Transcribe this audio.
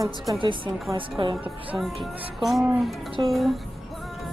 155 mais 40% de desconto.